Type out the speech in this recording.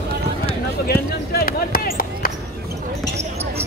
না তো গ্যাঞ্জাম চাই।